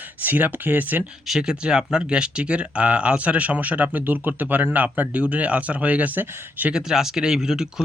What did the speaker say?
Syrup খেয়েছেন, সেক্ষেত্রে আপনার গ্যাস্ট্রিকের আলসারের সমস্যাটা আপনি দূর করতে পারেন না, আপনার ডিউডেনে আলসার হয়ে গেছে, সেক্ষেত্রে আজকের এই ভিডিওটি খুবই।